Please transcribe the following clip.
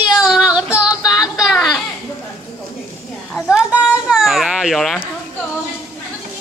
有好多爸爸，好多爸爸。好啦，有啦。